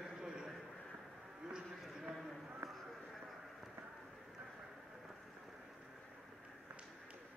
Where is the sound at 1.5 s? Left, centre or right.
Centre.